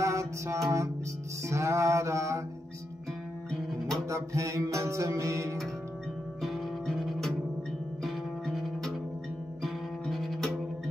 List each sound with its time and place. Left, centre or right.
0.0 s music: right
1.5 s mantra: right
4.1 s music: right
6.4 s music: centre